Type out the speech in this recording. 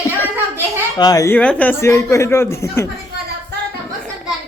લેવા જાવ દે હે. હા, એ વાત સાચી હોય, કોઈ નો દે. ખરીદવા જાવ તરત આ મસરદાની.